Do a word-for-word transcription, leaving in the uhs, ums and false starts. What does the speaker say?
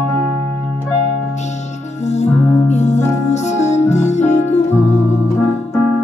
비가 오면 우산 들고.